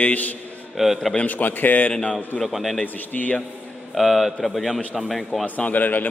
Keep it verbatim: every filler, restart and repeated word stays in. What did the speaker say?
Uh, trabalhamos com a CARE na altura quando ainda existia. Uh, trabalhamos também com a Ação Agrária.